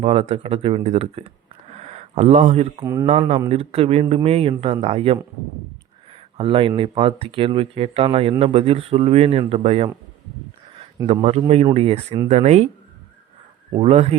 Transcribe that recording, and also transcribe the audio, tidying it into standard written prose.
பாலத்தை கடக்க வேண்டியது இருக்குது. அல்லாஹிற்கு முன்னால் நாம் நிற்க வேண்டுமே என்ற அந்த ஐயம், அல்லாஹ் என்னை பார்த்து கேள்வி கேட்டால் நான் என்ன பதில் சொல்வேன் என்ற பயம், இந்த மறுமையினுடைய சிந்தனை உலக.